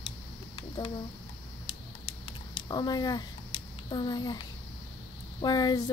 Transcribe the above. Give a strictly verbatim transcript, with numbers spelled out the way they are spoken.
Don't know. Oh my gosh. Oh my gosh. Where is the